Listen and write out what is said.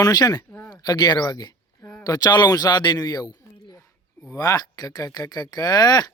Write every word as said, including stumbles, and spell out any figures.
છે ને અગિયાર વાગે. તો ચાલો હું ચા દઈને આવું. વાહ કાકા કાકા કાકા.